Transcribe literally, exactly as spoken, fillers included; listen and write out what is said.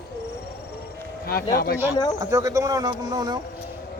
খা খা ভাই। আচ্ছা ওকে, তোমরাও নাও, তোমরাও নাও।